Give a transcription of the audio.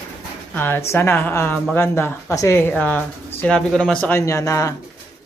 At sana maganda kasi sinabi ko naman sa kanya na.